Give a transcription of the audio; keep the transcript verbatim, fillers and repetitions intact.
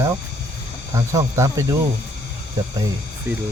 แล้ว ทางช่องตามไปดู จะไป ฟิน